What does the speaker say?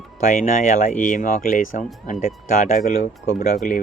పైన ఎలా ఏం ఆకులు వేసాం అంటే తాటాకులు, కొబ్బరాకులు.